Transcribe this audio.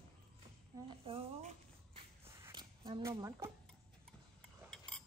โอ้ น้ำนมมันก่อน